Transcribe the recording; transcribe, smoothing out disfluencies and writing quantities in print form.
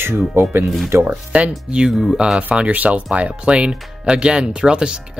To open the door. Then you found yourself by a plane. Again, throughout this